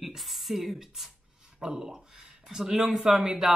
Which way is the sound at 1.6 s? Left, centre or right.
Right.